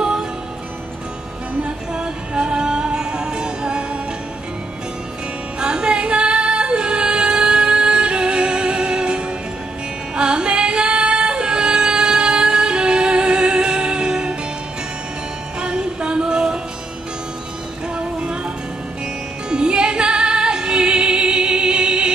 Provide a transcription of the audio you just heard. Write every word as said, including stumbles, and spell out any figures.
あなたから雨が降る、雨が降る、あんたの顔が見えない。